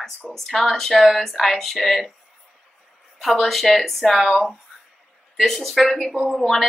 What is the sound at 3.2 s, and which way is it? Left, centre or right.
Speech, centre.